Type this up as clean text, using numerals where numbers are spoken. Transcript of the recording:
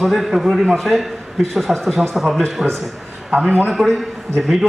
ফেব্রুয়ারি মাসে বিশ্ব স্বাস্থ্য সংস্থা পাবলিশ করেছে। আমি মনে করি যে মিড।